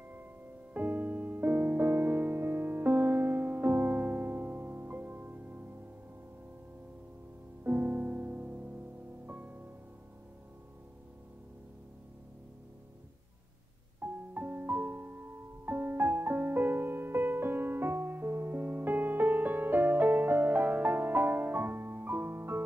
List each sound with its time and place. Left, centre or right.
0.7 s music: right
7.6 s music: right
14.3 s music: right